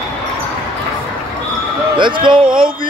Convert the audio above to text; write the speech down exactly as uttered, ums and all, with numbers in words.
Let's go, O V.